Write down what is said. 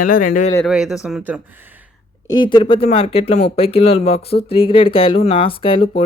నెల 2025 సంవత్సరం. ఈ తిరుపతి మార్కెట్లో 30 కిలోల బాక్సు 3 గ్రేడ్ కాయలు, నాసుకాయలు, పొడి.